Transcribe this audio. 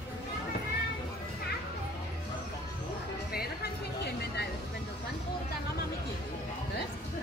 Später kann ich mitgehen, wenn der Sandro oder deine Mama mitgeht. Ne?